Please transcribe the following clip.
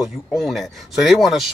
You own that. So they want to